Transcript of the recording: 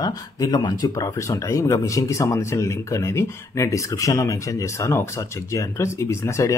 దీంట్లో మంచి ప్రాఫిట్స్ ఉంటాయి. ఇంకా మిషన్కి సంబంధించిన లింక్ అనేది నేను డిస్క్రిప్షన్లో మెన్షన్ చేస్తాను, ఒకసారి చెక్ చేయండి ఫ్రెండ్స్. ఈ బిజినెస్ ఐడియా.